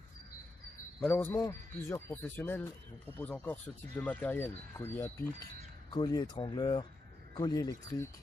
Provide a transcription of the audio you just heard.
Malheureusement, plusieurs professionnels vous proposent encore ce type de matériel. Collier à pic, collier étrangleur, collier électrique.